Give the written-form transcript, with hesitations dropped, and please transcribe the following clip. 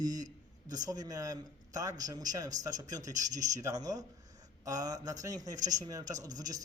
I dosłownie miałem tak, że musiałem wstać o 5:30 rano, a na trening najwcześniej miałem czas o 20.